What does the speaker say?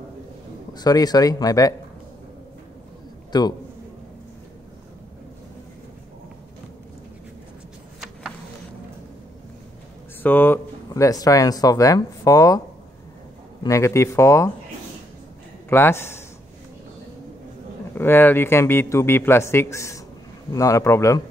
Sorry, my bad. 2. So let's try and solve them. 4, negative 4, plus, well, you can be 2b plus 6, not a problem.